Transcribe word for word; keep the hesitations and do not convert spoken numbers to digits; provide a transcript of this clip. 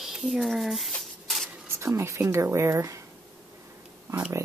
Here, let's put my finger where already.